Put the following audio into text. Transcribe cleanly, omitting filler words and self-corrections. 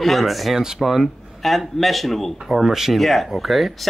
Wait a minute, hand spun? And machine wool. Or machine wool, okay.